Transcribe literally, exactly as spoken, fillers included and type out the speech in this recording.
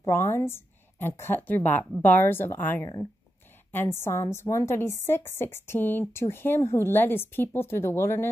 bronze and cut through bars of iron. And Psalms one thirty-six sixteen, to him who led his people through the wilderness.